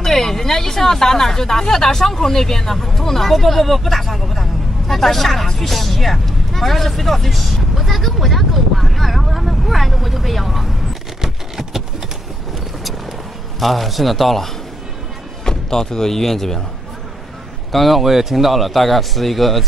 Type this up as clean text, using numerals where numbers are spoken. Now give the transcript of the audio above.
对，人家医生要打哪儿就打，要打伤口那边的，很痛的。不不不不，不打伤口，不打伤口，他打下去洗，好像是肥皂水洗。我在跟我家狗玩呢，然后他们忽然我就被咬了。啊，现在到了，到这个医院这边了。刚刚我也听到了，大概是一个。